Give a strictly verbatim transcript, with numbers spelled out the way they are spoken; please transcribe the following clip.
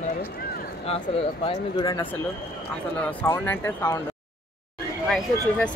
అసలు పైన చూడండి, అసలు అసలు సౌండ్ అంటే సౌండ్. మైసూర్ చూసేసాం.